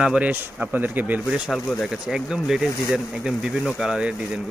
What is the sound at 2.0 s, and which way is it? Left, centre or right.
Speech, centre.